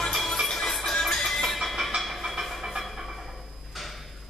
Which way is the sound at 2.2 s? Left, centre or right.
Centre.